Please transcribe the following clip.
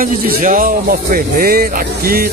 Djalma Ferreira aqui.